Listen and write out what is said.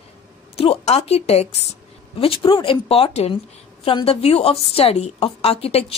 through architects, which proved important from the view of study of architecture.